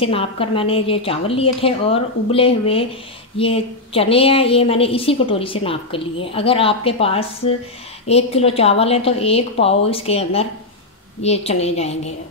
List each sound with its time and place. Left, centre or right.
0.0 s a woman's voice: centre